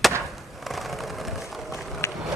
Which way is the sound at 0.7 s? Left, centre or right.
Centre.